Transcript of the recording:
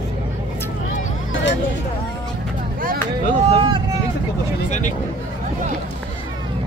לא, לא, תרים את הכובע שלי.